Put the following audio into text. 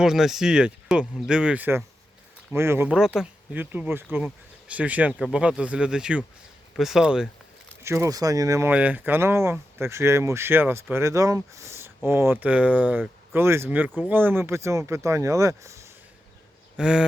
Можна сіяти. Хто дивився моєго брата ютубовського Шевченка, багато з глядачів писали, чого в Сані немає каналу, так що я йому ще раз передам. От, колись міркували ми по цьому питанню, але.